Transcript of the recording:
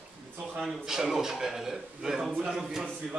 לצורך העניין אני רוצה שלוש כאלה. אתה רוצה לענות כל הסביבה.